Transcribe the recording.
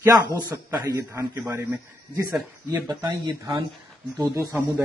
क्या हो सकता है ये धान के बारे में। जी सर, ये बताएं, ये धान दो दो समुदाय।